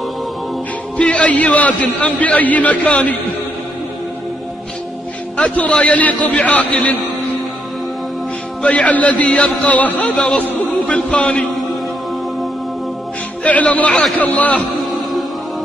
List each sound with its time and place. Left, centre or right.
0.9 s a man's voice: centre
5.4 s a man's voice: left
8.6 s a man's voice: left
13.4 s a man's voice: left